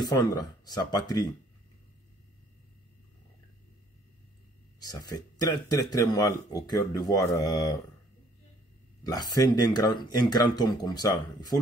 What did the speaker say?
Défendre sa patrie. Ça fait très très très mal au cœur de voir la fin d'un grand homme comme ça. Il faut.